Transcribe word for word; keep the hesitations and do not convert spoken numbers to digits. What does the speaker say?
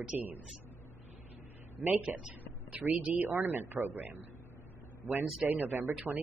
Teens. Make It, three D Ornament Program, Wednesday, November twenty.